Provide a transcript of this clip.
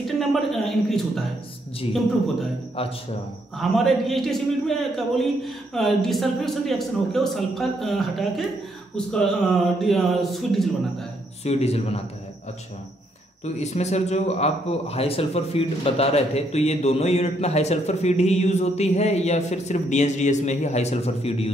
Cetane number increase होता है जी, improve होता है। अच्छा। हमारे DHDS unit में क्या बोली डिसल्फेशन रिएक्शन होकर वो सल्फर हटा के उसका स्वीट डीजल बनाता है। स्वीट डीजल बनाता है। अच्छा, तो इसमें सर जो आप high sulphur feed बता रहे थे, तो ये दोनों यूनिट में high sulphur feed ही यूज़ होती है या फिर सिर्फ DHDS में ही high sulphur feed use?